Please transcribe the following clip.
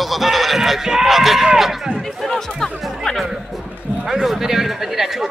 Contrato con Skype. No, ¿qué? No. Listo, no, ya está. Bueno. A mí me gustaría ver competir a Chuty.